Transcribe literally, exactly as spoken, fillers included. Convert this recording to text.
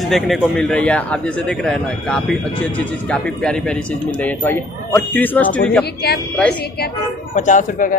देखने को मिल रही है। आप जैसे देख रहे हैं ना, काफ़ी अच्छी अच्छी चीज़, काफ़ी प्यारी प्यारी चीज़ मिल रही है। तो आइए, और क्रिसमस ट्री का प्राइस पचास रुपये का।